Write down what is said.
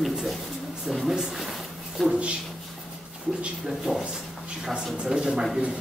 Se numesc furci, furci de tors. Și ca să înțelegem mai bine.